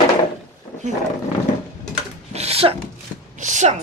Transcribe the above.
Sang.